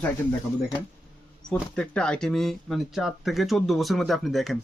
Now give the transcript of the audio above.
Item দেখাবো। দেখেন প্রত্যেকটা আইটেমই মানে 4 থেকে 14 বছরের মধ্যে আপনি দেখেন।